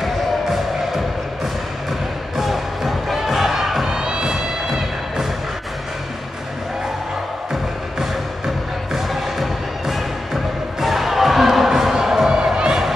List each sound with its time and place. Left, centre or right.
0.0 s music: centre
2.3 s music: centre
3.9 s music: centre
8.9 s music: centre
12.5 s crowd: right